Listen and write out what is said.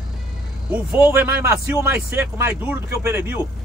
O Volvo é mais macio, mais seco, mais duro do que o Perebil?